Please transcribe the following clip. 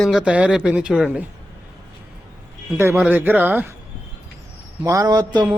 విధంగా తయారైపోయింది చూడండి. అంటే మన దగ్గర మానవత్వము.